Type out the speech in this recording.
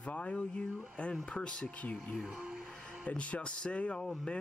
Revile you and persecute you, and shall say all manner.